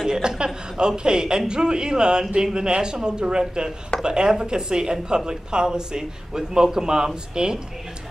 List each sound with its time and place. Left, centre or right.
0.0 s speech: centre